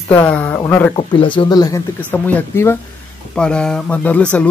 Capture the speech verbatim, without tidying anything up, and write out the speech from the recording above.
Una recopilación de la gente que está muy activa para mandarles saludos.